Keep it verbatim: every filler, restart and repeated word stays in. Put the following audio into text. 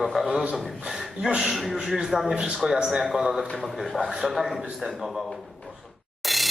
Lokalu, rozumiem. Już, już jest dla mnie wszystko jasne, jaką rolę w tym odgrywa. A kto tam występował?